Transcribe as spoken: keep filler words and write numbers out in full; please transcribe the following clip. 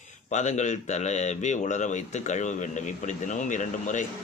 பாதங்களில் தடவி உலர வைத்து கழுவ வேண்டும். இப்படி தினமும் இரண்டு முறை.